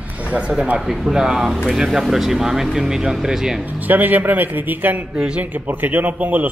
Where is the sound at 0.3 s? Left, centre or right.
Centre.